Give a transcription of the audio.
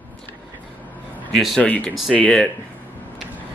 Just so you can see it.